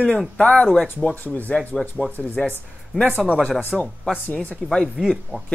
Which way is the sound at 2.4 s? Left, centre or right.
Centre.